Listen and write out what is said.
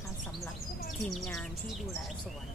สำหรับทีมงานที่ดูแลสวน